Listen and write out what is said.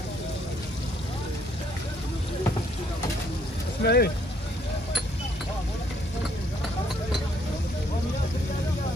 إسماعيل.